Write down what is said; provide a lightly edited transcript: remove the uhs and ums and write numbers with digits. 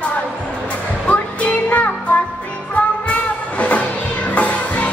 Sozinha, Burkina Faso.